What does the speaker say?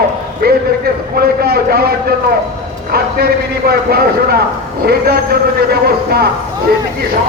মেয়েদেরকে স্কুলে যাওয়ার জন্য খাদ্যের বিনিময়ে পড়াশোনা, সেইটার জন্য যে ব্যবস্থা, সেটি কি?